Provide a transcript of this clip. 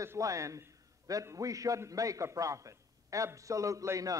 This land that we shouldn't make a profit. Absolutely none.